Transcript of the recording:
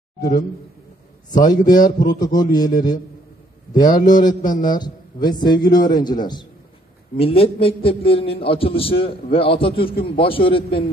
Müdürüm, saygıdeğer protokol üyeleri, değerli öğretmenler ve sevgili öğrenciler. Millet Mekteplerinin açılışı ve Atatürk'ün baş öğretmeni.